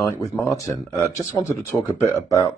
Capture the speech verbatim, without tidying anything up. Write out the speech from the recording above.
Night with Martin. Uh, just wanted to talk a bit about